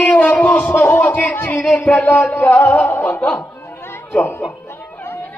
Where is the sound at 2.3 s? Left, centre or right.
Left.